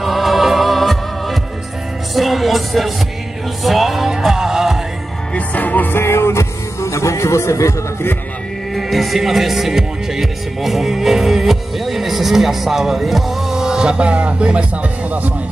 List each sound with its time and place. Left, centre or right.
0.0 s music: centre
5.3 s music: left
5.9 s music: left
8.7 s music: centre; by 15.3 s right